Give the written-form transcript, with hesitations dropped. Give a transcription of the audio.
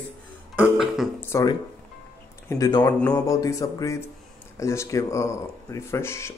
Sorry, you do not know about these upgrades, I'll just give a refresh.